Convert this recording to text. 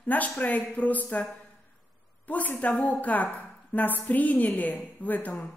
Наш проект просто после того, как нас приняли в этом